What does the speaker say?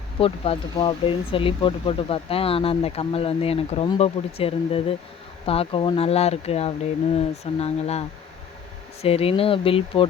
போட்டு பார்த்துப்போம் அப்படின்னு சொல்லி போட்டு போட்டு பார்த்தேன். ஆனால் அந்த கம்மல் வந்து எனக்கு ரொம்ப பிடிச்சிருந்தது. பார்க்கவும் நல்லாயிருக்கு அப்படின்னு சொன்னாங்களா, சரின்னு பில்.